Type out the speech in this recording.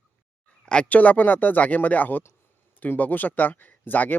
Actual आपण आता जागेमध्ये आहोत. तुम्ही बघू शकता जागे.